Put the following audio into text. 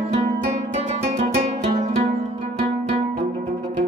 (no speech)